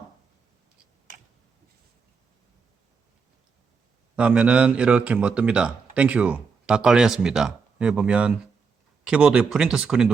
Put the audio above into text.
다음에는 이렇게 뭐 뜹니다. Thank you. 다 깔렸습니다. 여기 보면 키보드에 print screen.